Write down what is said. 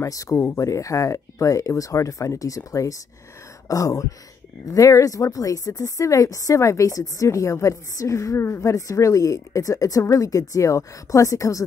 My school, but it was hard to find a decent place. Oh, there is one place. It's a semi-basement studio, but it's a really good deal. Plus, it comes with